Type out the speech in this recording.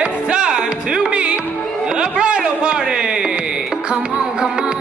It's time to meet the bridal party. Come on, come on.